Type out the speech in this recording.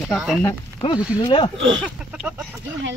Tên na. Có mà cái gì nữa.